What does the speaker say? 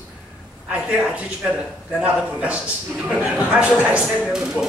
I think I teach better than other professors. Why should I send them a book?